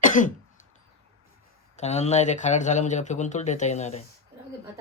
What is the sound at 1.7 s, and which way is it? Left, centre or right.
Speech, left.